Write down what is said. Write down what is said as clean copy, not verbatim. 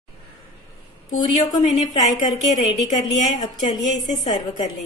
पूरियों को मैंने फ्राई करके रेडी कर लिया है। अब चलिए इसे सर्व कर लेंगे।